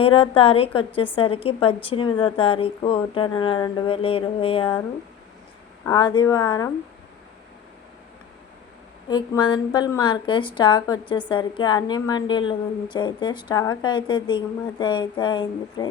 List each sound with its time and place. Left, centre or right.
0.0 s a woman's voice: left
5.8 s speech: centre
9.0 s a woman's voice: centre